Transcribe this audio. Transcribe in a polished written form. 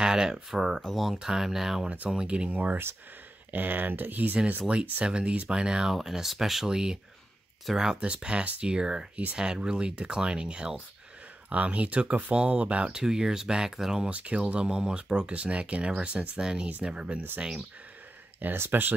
Had it for a long time now, and it's only getting worse. And he's in his late 70s by now, and especially throughout this past year, he's had really declining health. He took a fall about 2 years back that almost killed him, almost broke his neck, and ever since then, he's never been the same. And especially